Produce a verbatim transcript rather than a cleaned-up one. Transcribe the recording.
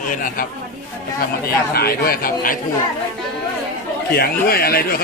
นะครับ ทำมาเองขายด้วยครับ ขายถูก เขียงด้วยอะไรด้วย。